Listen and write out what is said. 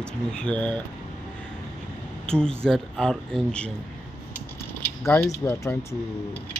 With me here, 2ZR engine. Guys, we are trying to